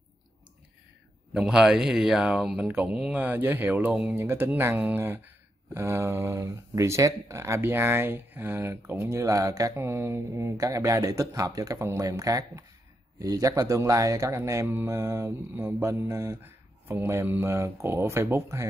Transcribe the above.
Đồng thời thì mình cũng giới thiệu luôn những cái tính năng reset API cũng như là các API để tích hợp cho các phần mềm khác. Thì chắc là tương lai các anh em bên phần mềm của Facebook hay.